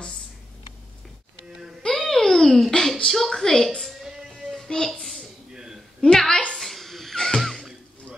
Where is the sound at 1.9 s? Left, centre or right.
Centre.